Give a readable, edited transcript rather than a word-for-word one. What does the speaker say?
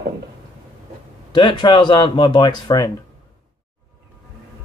Dirt trails aren't my bike's friend.